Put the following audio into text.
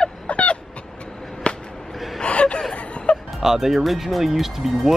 They originally used to be wood.